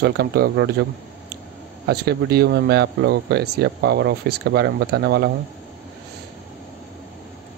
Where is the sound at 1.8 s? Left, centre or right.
Right.